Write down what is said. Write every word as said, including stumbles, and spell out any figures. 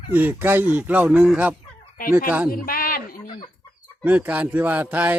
อีกไก่อีกเล่าหนึ่งครับ ไก่ ในการ พันธุ์พื้นบ้านอันนี้ ในการที่ว่าไทย